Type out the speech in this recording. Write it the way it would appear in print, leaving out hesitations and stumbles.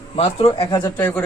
মাত্র 1000 টাকা করে।